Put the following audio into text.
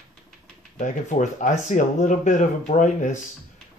Back and forth. I see a little bit of a brightness.